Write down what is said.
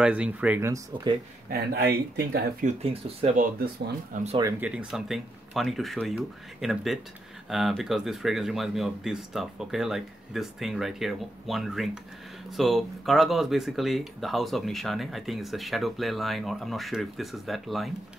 Rising fragrance, okay, and I think I have a few things to say about this one. I'm sorry, I'm getting something funny to show you in a bit, because this fragrance reminds me of this stuff, okay, like this thing right here, one drink. So Karagöz is basically the house of Nishane. I think it's a shadow play line, or I'm not sure if this is that line.